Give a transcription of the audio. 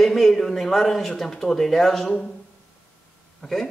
Vermelho, nem laranja o tempo todo, ele é azul. Ok?